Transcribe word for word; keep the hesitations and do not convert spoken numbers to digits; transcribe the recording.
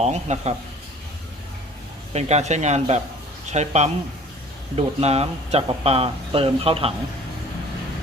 นะครับ เป็นการใช้งานแบบใช้ปั๊ม ดูดน้ำจากประปาเติมเข้าถัง